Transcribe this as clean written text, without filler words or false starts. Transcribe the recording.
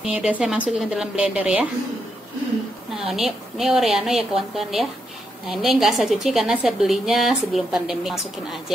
Ini udah saya masukin ke dalam blender ya. Nah, ini oregano ya kawan-kawan ya. Nah, ini nggak saya cuci karena saya belinya sebelum pandemi. Masukin aja.